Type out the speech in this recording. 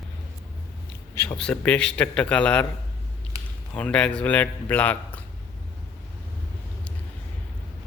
সবচেয়ে বেস্ট একটা colour Honda X-Blade black.